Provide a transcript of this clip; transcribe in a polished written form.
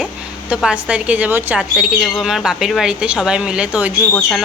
তো 5 তারিখে যাব, 4 তারিখে যাব আমার বাপের বাড়িতে সবাই মিলে। তো ওই দিন গোছানো।